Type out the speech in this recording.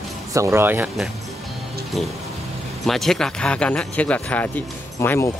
200ฮะนะ นี่ มาเช็คราคากันฮะเช็คราคาที่ไม้มงคล